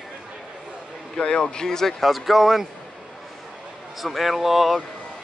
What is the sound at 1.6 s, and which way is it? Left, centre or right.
Speech, centre.